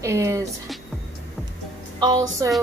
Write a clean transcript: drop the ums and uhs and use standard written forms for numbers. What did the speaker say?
Is also